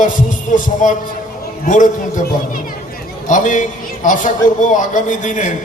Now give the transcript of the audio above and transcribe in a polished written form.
সুস্থ সমাজ গড়ে তুলতে পারব। আমি আশা করব আগামী দিনে।